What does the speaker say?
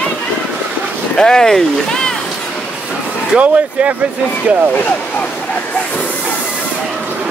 Hey! Go with San Francisco!